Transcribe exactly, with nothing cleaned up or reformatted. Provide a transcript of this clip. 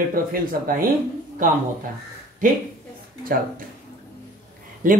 Neutrophil सबका ही काम होता है। ठीक, चलो।